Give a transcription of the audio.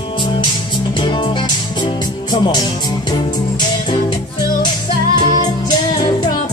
Come on. And I get so excited just from.